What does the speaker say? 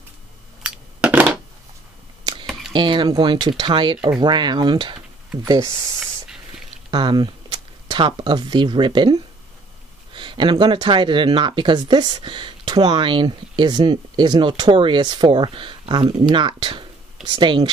And I'm going to tie it around this top of the ribbon. And I'm going to tie it in a knot because this twine is notorious for not staying.